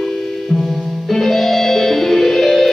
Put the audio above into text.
(no speech)